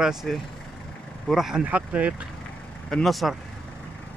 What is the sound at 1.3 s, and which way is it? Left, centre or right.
Speech, centre.